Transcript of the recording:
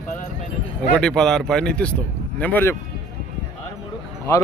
1.16 పైన ఇస్తావు. నెంబర్ చెప్పు. 6.